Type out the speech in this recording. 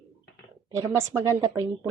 Pero mas maganda pa yung